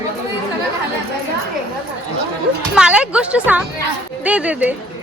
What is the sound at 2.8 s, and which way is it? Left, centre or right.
A woman's voice, centre.